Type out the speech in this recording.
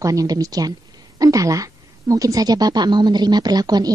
Yang demikian. Entahlah, mungkin saja Bapak mau menerima perlakuan.